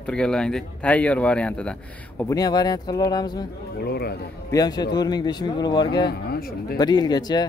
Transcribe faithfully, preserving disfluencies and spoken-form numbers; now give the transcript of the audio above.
Turganlaringdek tayyor variantidan. Xo'p, buni ham variant qila olamizmi? Bo'laveradi. Bu ham o'sha to'rt ming besh ming puli borga Ha, shunday. Bir yilgacha.